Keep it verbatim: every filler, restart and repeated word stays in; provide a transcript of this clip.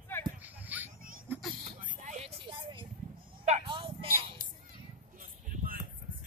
Out there.